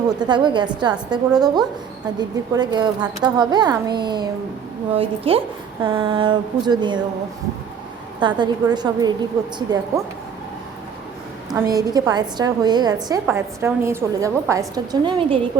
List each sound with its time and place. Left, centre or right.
0.2 s a woman's voice: centre
8.2 s speech: centre
11.5 s a woman's voice: centre